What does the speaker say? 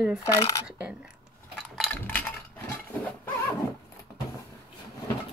Er 50 in.